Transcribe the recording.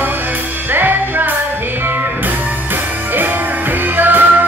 Stand right here. It'll be